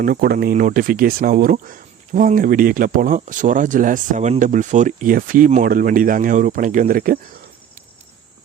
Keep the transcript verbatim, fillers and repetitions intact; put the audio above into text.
உடனே நோட்டிஃபிகேஷனாக வரும். வாங்க, வீடியோக்குள்ள போகலாம். ஸ்வராஜில் seven double four F E model வண்டி தாங்க விற்பனைக்கு வந்திருக்கு.